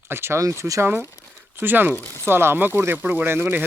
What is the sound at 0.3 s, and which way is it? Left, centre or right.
Speech, right.